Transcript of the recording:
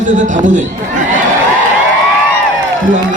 ते थांबू दे. तू.